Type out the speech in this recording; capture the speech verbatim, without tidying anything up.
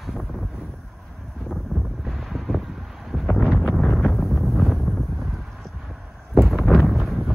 (no speech)